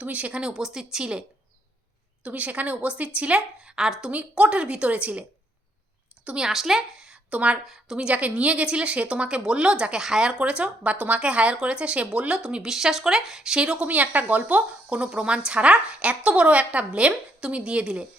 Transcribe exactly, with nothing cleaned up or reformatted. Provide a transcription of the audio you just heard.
তুমি সেখানে উপস্থিত ছিলে, তুমি সেখানে উপস্থিত ছিলে আর তুমি কোর্টের ভিতরে ছিলে। তুমি আসলে, তোমার তুমি যাকে নিয়ে গেছিলে সে তোমাকে বলল, যাকে হায়ার করেছো বা তোমাকে হায়ার করেছে সে বলল, তুমি বিশ্বাস করে সেই রকমই একটা গল্প কোনো প্রমাণ ছাড়া এত বড় একটা ব্লেম তুমি দিয়ে দিলে।